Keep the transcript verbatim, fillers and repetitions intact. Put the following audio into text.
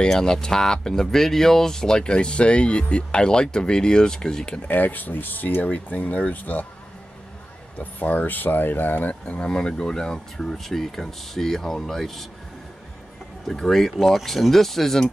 On the top, and the videos, like I say, I like the videos because you can actually see everything. There's the the far side on it, and I'm gonna go down through so you can see how nice the grate looks. And this isn't